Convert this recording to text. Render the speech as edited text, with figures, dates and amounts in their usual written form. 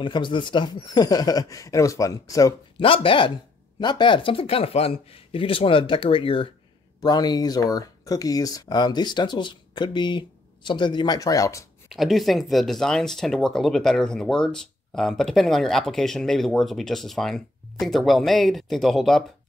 when it comes to this stuff. And it was fun. So not bad. Not bad. Something kind of fun. If you just want to decorate your brownies or cookies, these stencils could be something that you might try out. I do think the designs tend to work a little bit better than the words, but depending on your application, maybe the words will be just as fine. I think they're well made. I think they'll hold up.